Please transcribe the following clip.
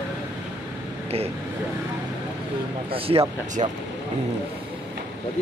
Oke. Siap, siap.